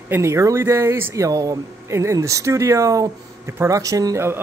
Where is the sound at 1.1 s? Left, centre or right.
Right.